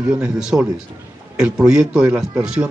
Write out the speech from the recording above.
Millones de soles. El proyecto de la aspersión.